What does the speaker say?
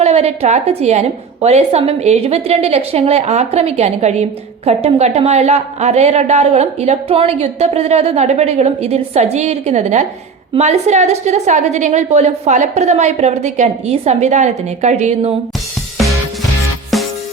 വരെ ട്രാക്ക് ചെയ്യാനും ഒരേ സമയം 72 ലക്ഷ്യങ്ങളെ ആക്രമിക്കാനും കഴിയും. ഘട്ടം ഘട്ടമായുള്ള അറേ റഡാറുകളും ഇലക്ട്രോണിക് യുദ്ധപ്രതിരോധ നടപടികളും ഇതിൽ സജ്ജീകരിക്കുന്നതിനാൽ മത്സരാധിഷ്ഠിത സാഹചര്യങ്ങളിൽ പോലും ഫലപ്രദമായി പ്രവർത്തിക്കാൻ ഈ സംവിധാനത്തിന് കഴിയുന്നു.